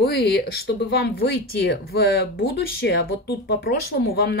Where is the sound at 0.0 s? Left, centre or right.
Left.